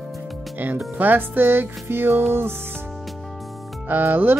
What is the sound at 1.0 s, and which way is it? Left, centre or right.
Speech, right.